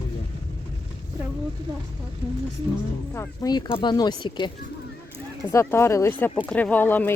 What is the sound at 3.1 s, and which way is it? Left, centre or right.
Speech, centre.